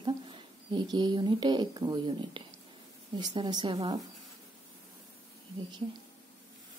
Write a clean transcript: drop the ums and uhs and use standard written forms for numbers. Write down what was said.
मतलब एक ये यूनिट है, एक वो यूनिट है। इस तरह से अब आप देखिए।